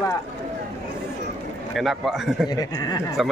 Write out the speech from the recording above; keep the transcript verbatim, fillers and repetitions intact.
Enak, Pak. Sama.